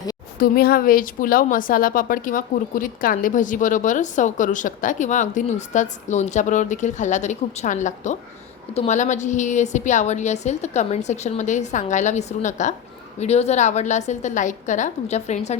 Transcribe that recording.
तुम्ही हा व्हेज पुलाव मसाला पापड किंवा कुरकुरीत कांदे भजीबरोबर सर्व करू शकता किंवा अगदी नुसताच लोणच्याबरोबर देखील खाल्ला तरी खूप छान लागतो. तर तुम्हाला माझी ही रेसिपी आवडली असेल तर कमेंट सेक्शनमध्ये सांगायला विसरू नका. व्हिडिओ जर आवडला असेल तर लाईक करा, तुमच्या फ्रेंड्स आणि